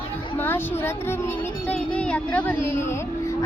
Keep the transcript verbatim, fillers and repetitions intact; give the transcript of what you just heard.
महाशिवरात्री निमित्त इथे यात्रा भरलेली आहे.